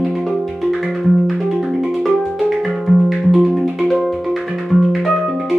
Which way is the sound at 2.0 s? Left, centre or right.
Centre.